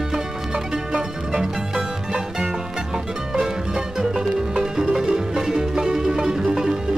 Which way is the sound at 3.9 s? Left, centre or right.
Centre.